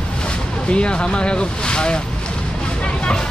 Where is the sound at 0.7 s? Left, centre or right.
Left.